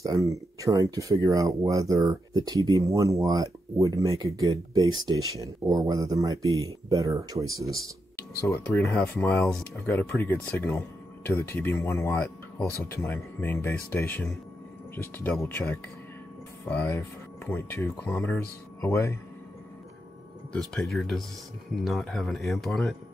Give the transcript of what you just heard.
I'm trying to figure out whether the T-Beam 1 watt would make a good base station or whether there might be better choices. So at 3.5 miles, I've got a pretty good signal to the T-Beam 1 watt, also to my main base station. Just to double check, 5.2 kilometers away. This pager does not have an amp on it.